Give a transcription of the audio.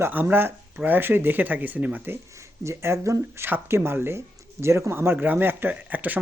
আমরা প্রায়শই দেখে থাকি সিনেমাতে যে একজন সাপকে মারলে, যেরকম আমার গ্রামে একটা।